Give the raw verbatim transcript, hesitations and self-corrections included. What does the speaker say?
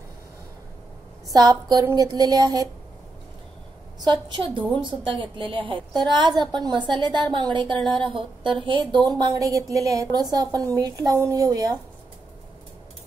साफ करून घेतलेले आहेत, स्वच्छ धुवून सुद्धा घेतलेले आहेत. तर आज आपण मसालेदार बांगडे करणार आहोत. तर हे दोन बांगडे घेतलेले आहेत. थोडंसं आपण मीठ लावून घेऊया.